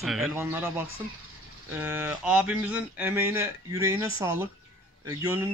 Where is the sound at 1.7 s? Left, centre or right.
Centre.